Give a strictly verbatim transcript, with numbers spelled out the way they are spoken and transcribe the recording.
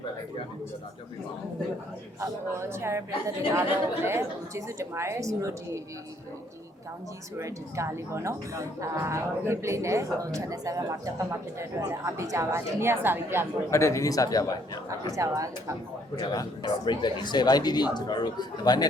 ဒီကနေပြီးတော့ဒါပြောပြပါဦး။ ဟို share ပရိသတ်တွေအားလုံးကိုလည်းကျေးဇူးတင်ပါတယ်ဆိုတော့ဒီဒီကောင်းကြီးဆိုတဲ့ဒီကားလေးပေါ့နော်အာ replay နဲ့ channel ခုနစ်မှာပြသမှာဖြစ်တဲ့အတွက်လည်းအားပေးကြပါ။ဒီနေ့ကစပြီးပြမယ် ဟုတ်တယ်ဒီနေ့စပြပါခင်ဗျာ။ အားပေးကြပါလို့ဟုတ်။ ဟုတ်ကဲ့ပါ။အဲ့တော့ပရိသတ်တွေဆယ်ပိုင်းတိတိကျွန်တော်တို့ဒီပိုင်းနဲ့။